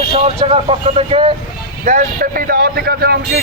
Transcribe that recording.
শহর শাখার পক্ষ থেকে দেশব্যাপী দাওয়াতি কাজের অংশ।